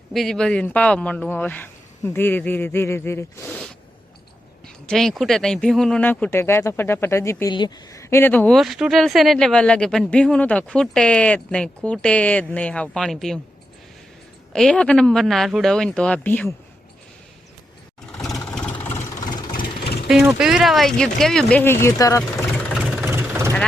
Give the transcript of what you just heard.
બીજી બધી પાવા માંડું હવે ધીરે ધીરે ધીરે ધીરે. જઈ ખૂટે ત્યાં ભીહુંનું ના ખૂટે. ગાય તો ફટાફટ હજી પી લ્યો. એને તો હોશ તૂટેલ છે ને એટલે વાર લાગે, પણ ભીહુંનું તો ખૂટે જ નહીં, ખૂટે જ નહીં. હાવ પાણી પીવું એક નંબરના આરહુડા હોય ને તો આ ભીહું ભીહું પીવરાવાઈ ગયું, કેવું બેસી ગયું તરત. અને.